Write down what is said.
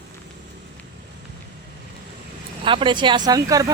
આપણે છે આ શંકર.